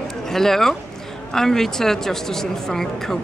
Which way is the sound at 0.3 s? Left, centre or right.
Centre.